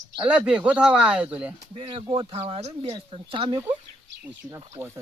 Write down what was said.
એટલે ભેગો થવા આવ્યો તો લે. ભેગો થવા દે બે તને ચા મેકું. ઉસીના 5.